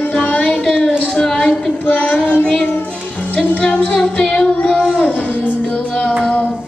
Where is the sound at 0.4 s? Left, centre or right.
Centre.